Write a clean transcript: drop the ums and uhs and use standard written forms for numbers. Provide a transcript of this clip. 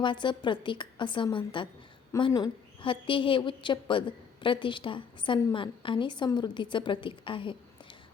प्रतीक असं म्हणतात. म्हणून हत्ती हे उच्च पद, प्रतिष्ठा, सन्मान आणि समृद्धीचं प्रतीक आहे.